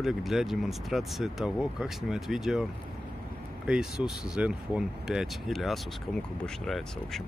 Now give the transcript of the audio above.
Для демонстрации того, как снимает видео Asus Zenfone 5 или Asus, кому как больше нравится, в общем.